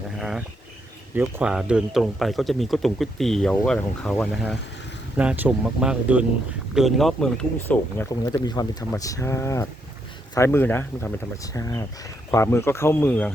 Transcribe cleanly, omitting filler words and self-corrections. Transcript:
นะฮะ เลี้ยวขวาเดินตรงไปก็จะมีก๋วยเตี๋ยวอะไรของเขาอะนะฮะ น่าชมมากๆเดินเดินรอบเมืองทุ่งสงเนี่ยตรงนี้จะมีความเป็นธรรมชาติ ซ้ายมือนะมีความเป็นธรรมชาติ ขวามือก็เข้าเมือง